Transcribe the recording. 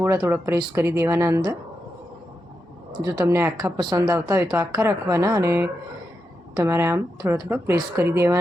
થોડા થોડા પ્રેસ કરી દેવાના અંદર. જો તમને આખા પસંદ આવતા હોય તો આખા રાખવાના અને તમારે આમ થોડા થોડા પ્રેસ કરી દેવાના.